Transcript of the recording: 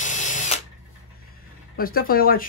Well, it's definitely a lot